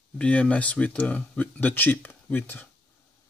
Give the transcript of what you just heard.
BMS with the chip with.